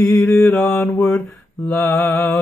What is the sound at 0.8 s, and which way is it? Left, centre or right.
Mantra, left.